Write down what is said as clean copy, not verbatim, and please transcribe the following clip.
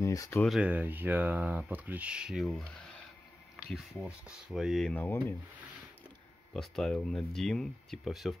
История. Я подключил Keyforce к своей Naomi, поставил на DIMM, типа все в